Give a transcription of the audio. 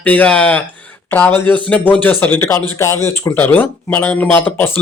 హ్యాపీగా ట్రావెల్ చేస్తూనే భోజనం చేస్తారు. ఇంటికాడ నుంచి క్యారీ తెచ్చుకుంటారు. మనం మాత్రం పస్తులు.